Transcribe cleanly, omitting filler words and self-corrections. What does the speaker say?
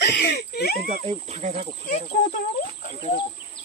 এই ফাঁকায় রাখো, ফাঁকায় রাখো, ফাঁকায় রাখো।